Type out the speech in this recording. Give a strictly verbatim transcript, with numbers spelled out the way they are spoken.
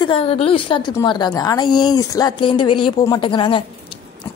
கிறிஸ்துக்காரர்களும் இஸ்லாத்துக்கு மாறுறாங்க. ஆனால் ஏன் இஸ்லாத்துலேருந்து வெளியே போக மாட்டேங்கிறாங்க?